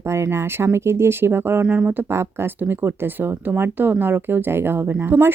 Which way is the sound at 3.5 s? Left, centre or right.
Right.